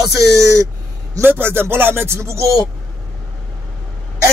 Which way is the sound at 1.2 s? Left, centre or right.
Right.